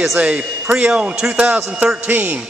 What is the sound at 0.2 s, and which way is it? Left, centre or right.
A man's voice, right.